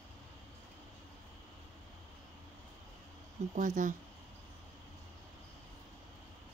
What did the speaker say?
Qua ra.